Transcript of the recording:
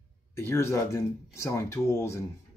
The years that I've been selling tools and